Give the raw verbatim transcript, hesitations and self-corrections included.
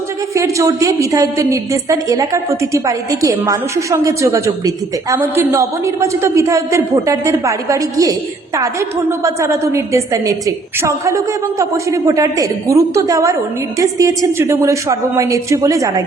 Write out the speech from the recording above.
ফের জোর দিয়ে বিধায়কদের নির্দেশ দেন এলাকার প্রতিটি বাড়িতে গিয়ে মানুষের সঙ্গে যোগাযোগ বৃদ্ধিতে। এমনকি নবনির্বাচিত বিধায়কদের ভোটারদের বাড়ি বাড়ি গিয়ে তাদের ধন্যবাদ জানাতে নির্দেশ দেন নেত্রী। সংখ্যালঘু এবং তপশিলি ভোটারদের গুরুত্ব দেওয়ারও নির্দেশ দিয়েছেন তৃণমূলের সর্বময় নেত্রী বলে জানা।